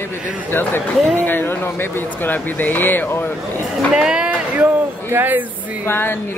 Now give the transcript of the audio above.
Maybe this is just the beginning. I don't know. Maybe it's gonna be the year or Nah, yo, guys. Funny.